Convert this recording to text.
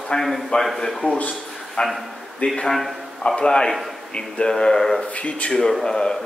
Obtained by the course, and they can apply in the future.